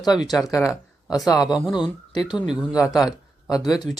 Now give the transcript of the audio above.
विचार करा, असं आबा म्हणून तेथून निघून जातात. अद्वैत.